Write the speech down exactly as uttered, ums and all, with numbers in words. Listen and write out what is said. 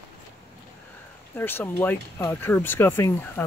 There's some light uh, curb scuffing on